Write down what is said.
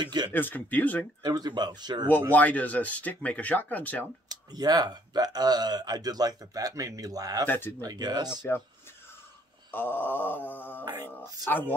Again, It was confusing. It was, well, sure. Well, why does a stick make a shotgun sound? Yeah, that, I did like that. That made me laugh. That did make me laugh, yeah. I